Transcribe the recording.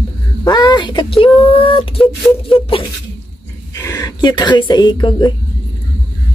Ay, ka-cute! Cute, cute, cute. Cute ako sa ikog eh.